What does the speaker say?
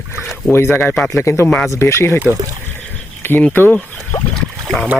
ওই জায়গায় পাতলে কিন্তু মাছ বেশি হইতো, কিন্তু আমার।